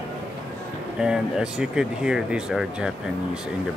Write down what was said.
And as you could hear, these are Japanese in the